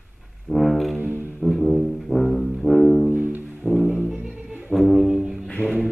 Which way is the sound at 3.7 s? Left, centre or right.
Centre.